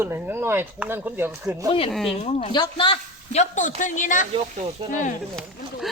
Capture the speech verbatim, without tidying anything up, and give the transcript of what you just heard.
น้อยนั่นคนเดียวก็ขึ้น ไม่เห็นปิงว่าไง ยกเนาะยกตูดขึ้นงี้นะ ยกตัวขึ้น